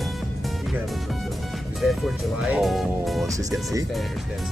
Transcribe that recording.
You can have which one, so. Is that 4th of July? Oh, she's got, see?